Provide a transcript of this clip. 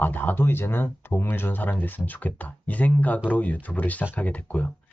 아, 나도 이제는 도움을 주는 사람이 됐으면 좋겠다. 이 생각으로 유튜브를 시작하게 됐고요.